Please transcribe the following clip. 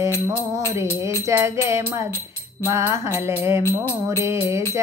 मोरे जगमग महल मोरे।